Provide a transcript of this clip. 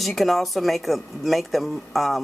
You can also make them